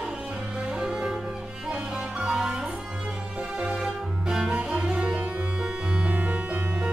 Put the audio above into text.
(no speech)